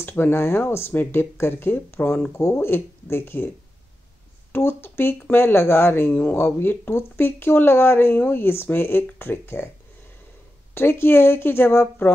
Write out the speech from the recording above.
बनाया, उसमें डिप करके प्रॉन को एक देखिए टूथपिक मैं लगा रही हूँ। अब ये टूथपिक क्यों लगा रही हूँ, इसमें एक ट्रिक है। ट्रिक ये है कि जब आप प्रॉन